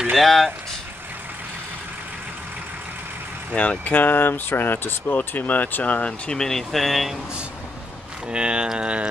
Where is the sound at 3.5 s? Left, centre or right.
Left.